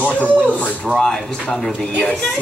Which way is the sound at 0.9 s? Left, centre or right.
Centre.